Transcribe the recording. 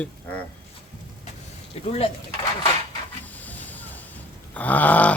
হ্যাঁ। একটু উল্টা। আহ।